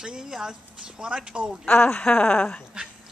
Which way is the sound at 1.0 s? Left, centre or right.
Right.